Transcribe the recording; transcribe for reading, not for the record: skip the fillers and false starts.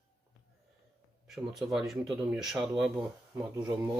Przemocowaliśmy to do mieszadła, bo ma dużą moc.